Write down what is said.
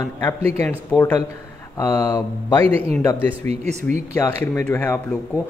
Applicants portal by the end of this week. इस week के आखिर में जो है आप लोग को।